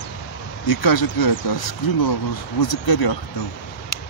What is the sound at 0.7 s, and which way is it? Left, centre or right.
Speech, left.